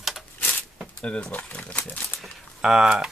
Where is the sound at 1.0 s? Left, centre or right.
Centre.